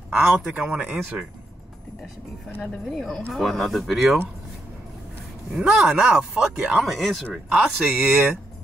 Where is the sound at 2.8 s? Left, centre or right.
Centre.